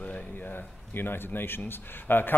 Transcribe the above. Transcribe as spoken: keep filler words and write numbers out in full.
The uh, United Nations. Uh,